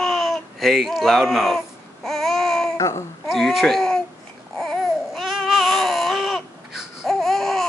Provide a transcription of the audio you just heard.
Hey, loudmouth. Uh-oh. Do your trick.